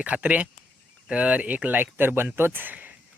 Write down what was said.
खात्री आहे. तर एक लाईक तर बनतोच.